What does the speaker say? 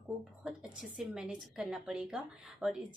को बहुत अच्छे से मैनेज करना पड़ेगा और इस।